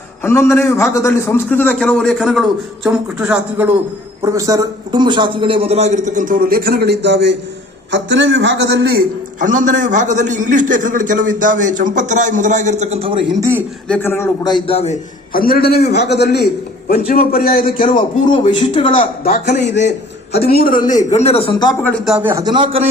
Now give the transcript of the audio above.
11ನೇ ವಿಭಾಗದಲ್ಲಿ ಸಂಸ್ಕೃತದ ಕೆಲವು ಲೇಖನಗಳು, ಚಮು ಕೃಷ್ಣಶಾಸ್ತ್ರಿಗಳು, ಪ್ರೊಫೆಸರ್ ಕುಟುಂಬಶಾಸ್ತ್ರಿಗಳೇ ಮೊದಲಾಗಿರ್ತಕ್ಕಂಥವರು ಲೇಖನಗಳಿದ್ದಾವೆ. 10ನೇ ವಿಭಾಗದಲ್ಲಿ, 11ನೇ ವಿಭಾಗದಲ್ಲಿ ಇಂಗ್ಲಿಷ್ ಲೇಖನಗಳು ಕೆಲವು ಇದ್ದಾವೆ. ಚಂಪತ್ರಾಯ್ ಮೊದಲಾಗಿರ್ತಕ್ಕಂಥವರ ಹಿಂದಿ ಲೇಖನಗಳು ಕೂಡ ಇದ್ದಾವೆ. 12ನೇ ವಿಭಾಗದಲ್ಲಿ ಪಂಚಮ ಪರ್ಯಾಯದ ಕೆಲವು ಅಪೂರ್ವ ವೈಶಿಷ್ಟ್ಯಗಳ ದಾಖಲೆ ಇದೆ. 13ರಲ್ಲಿ ಗಣ್ಯರ ಸಂತಾಪಗಳಿದ್ದಾವೆ. 14ನೇ.